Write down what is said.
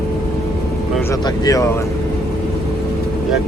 Ми вже так делали. Як